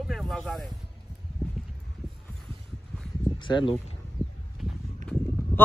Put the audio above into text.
Mesmo, Lazarento. Você é louco.